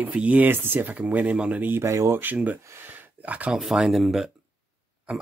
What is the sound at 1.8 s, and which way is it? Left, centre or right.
Speech, right.